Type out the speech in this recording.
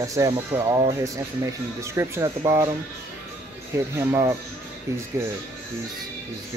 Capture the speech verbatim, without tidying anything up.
I said, I'm gonna put all his information in the description at the bottom. Hit him up. He's good. He's he's good.